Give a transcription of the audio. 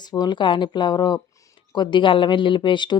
స్పూన్లు కార్న్ఫ్లవరు, కొద్దిగా అల్లం వెల్లుల్లి పేస్టు.